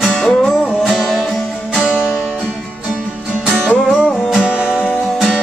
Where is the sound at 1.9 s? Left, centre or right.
Centre.